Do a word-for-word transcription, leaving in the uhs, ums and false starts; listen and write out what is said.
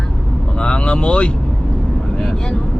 Mangangamoy. Ano yan? Yan oh.